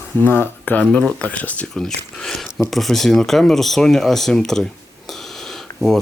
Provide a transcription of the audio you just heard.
На камеру. Так, сейчас, секундочку. На професійну камеру Sony A7 III. Вот.